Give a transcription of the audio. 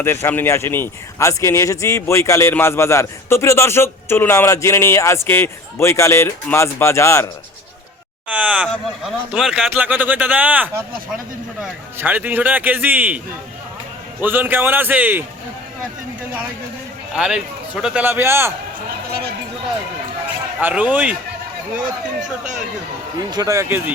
সামনে নিয়ে আসেনি, আজকে নিয়ে এসেছি বৈকালের মাছ বাজার। তো প্রিয় দর্শক, চলুন আমরা জেনে নিই আজকে বৈকালের মাছ বাজার। তোমার কাতলা কত করে দাদা? কাতলা 350 টাকা। 350 টাকা কেজি। ওজন কেমন আছে? 3 কেজি, 2.5 কেজি। আর এই ছোট তেলাপিয়া? ছোট তেলাপিয়া 200 টাকা কেজি। আর রুই? রুই 300 টাকা কেজি। 300 টাকা কেজি।